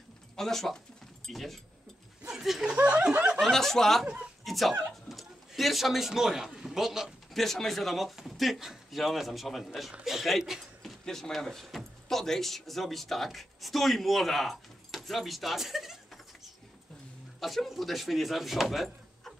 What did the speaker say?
Ona szła. Idziesz? Ona szła i co? Pierwsza myśl moja, bo no, pierwsza myśl wiadomo, ty, zielone, zamszowe, no też, okej? Pierwsza moja myśl. Podejść, zrobić tak. Stój, młoda! Zrobić tak. A czemu podeszwy nie zamszowe?